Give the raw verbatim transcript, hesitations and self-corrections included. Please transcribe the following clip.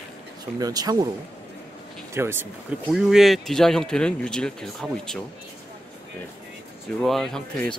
전면 창으로 되어 있습니다. 그리고 고유의 디자인 형태는 유지를 계속하고 있죠. 네, 이러한 상태에서.